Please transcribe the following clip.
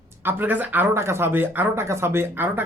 আপনার কাছে আরো টাকা চাবে, আরো টাকা চাবে, আরো টাকা।